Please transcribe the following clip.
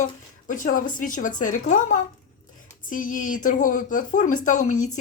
Почала висвічуватися реклама цієї торгової платформи, стало мені цікаво.